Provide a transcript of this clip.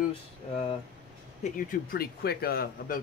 Hit YouTube pretty quick about